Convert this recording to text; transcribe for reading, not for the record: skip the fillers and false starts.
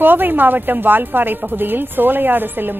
கோவை மாவட்டம் வால்பாறை பகுதியில் சோலையாறு செல்லும்